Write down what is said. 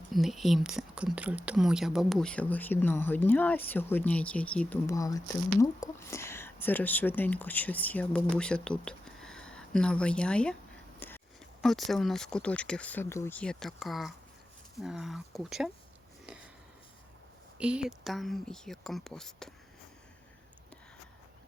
Не їм це контроль. Тому я бабуся вихідного дня. Сьогодні я їду бавити онуку. Зараз швиденько щось я бабуся тут наваяє. Оце у нас в куточки в саду є така куча, і там є компост.